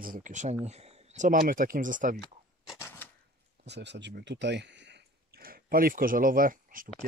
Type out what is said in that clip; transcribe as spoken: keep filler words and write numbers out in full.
Do kieszeni. Co mamy w takim zestawiku? To sobie wsadzimy tutaj. Paliwko żelowe, sztuk.